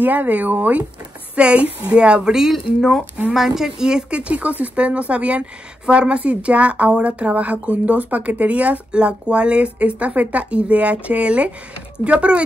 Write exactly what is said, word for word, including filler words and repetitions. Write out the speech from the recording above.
Día de hoy, seis de abril, no manchen. Y es que, chicos, si ustedes no sabían, Farmasi ya ahora trabaja con dos paqueterías, la cual es Estafeta y D H L. Yo aproveché.